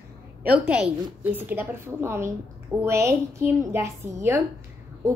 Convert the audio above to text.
Eu tenho, esse aqui dá pra falar o nome, hein? O Eric Garcia, o